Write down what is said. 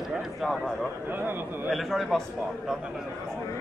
Til han her òg. Eller så har de bare spart han.